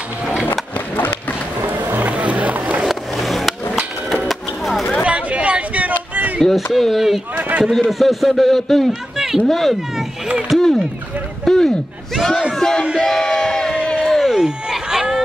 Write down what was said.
Yes, sir. Can we get a Sus Sunday on three? 1, 2, 3. Sus Sunday!